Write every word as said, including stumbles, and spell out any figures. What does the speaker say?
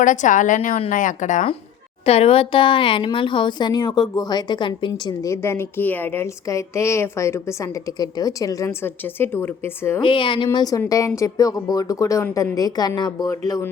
కూడా చాలానే ఉన్నాయి అక్కడ. తర్వాత యానిమల్ హౌస్ అని ఒక గుహ అయితే కనిపించింది. దానికి అడల్ట్స్ కి అయితే ఫైవ్ రూపీస్ అంట టికెట్, చిల్డ్రన్స్ వచ్చేసి టూ రూపీస్. ఏ యానిమల్స్ ఉంటాయని చెప్పి ఒక బోర్డు కూడా ఉంటుంది, కానీ ఆ బోర్డులో.